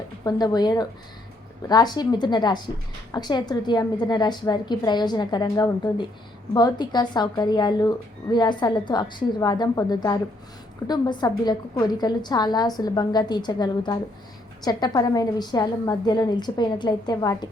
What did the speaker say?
పొందబోయే రాశి మిథున రాశి. అక్షయ తృతీయ మిథున రాశి వారికి ప్రయోజనకరంగా ఉంటుంది. భౌతిక సౌకర్యాలు, విలాసాలతో ఆశీర్వాదం పొందుతారు. కుటుంబ సభ్యులకు కోరికలు చాలా సులభంగా తీర్చగలుగుతారు. చట్టపరమైన విషయాల మధ్యలో నిలిచిపోయినట్లయితే వాటి.